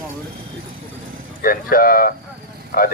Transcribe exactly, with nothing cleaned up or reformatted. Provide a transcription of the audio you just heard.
यांच्या.